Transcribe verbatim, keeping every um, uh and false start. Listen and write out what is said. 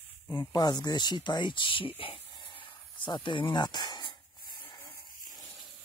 Un pas greșit aici și s-a terminat.